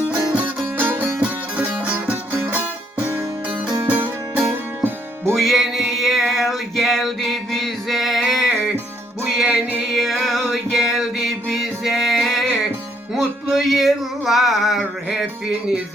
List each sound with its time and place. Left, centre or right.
0.1 s music: right
0.8 s music: right
3.8 s music: right
5.3 s music: centre
9.9 s music: centre
13.1 s a sound: centre